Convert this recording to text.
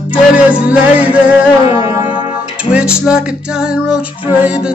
Dead as he lay there, twitched like a dying roach, prayed that.